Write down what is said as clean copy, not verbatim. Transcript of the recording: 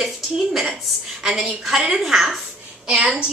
15 minutes, and then you cut it in half and